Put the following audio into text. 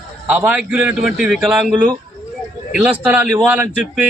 అభాగ్యులైనటువంటి వికలాంగులు ఇళ్ల స్థలాలు ఇవ్వాలని చెప్పి.